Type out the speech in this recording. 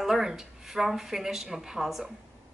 Learned from finishing a puzzle.